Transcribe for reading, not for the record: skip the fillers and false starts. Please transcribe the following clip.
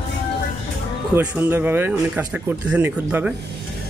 খুব সুন্দরভাবে উনি কাজটা করতেছেন, নিখুঁতভাবে।